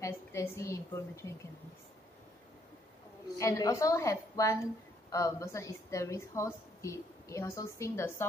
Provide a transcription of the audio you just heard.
As they sing in Mandarin and Cantonese. And also have one person is the host. He also sing the song.